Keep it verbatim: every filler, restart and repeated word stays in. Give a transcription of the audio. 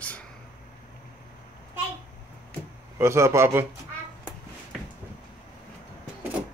What's up, Papa?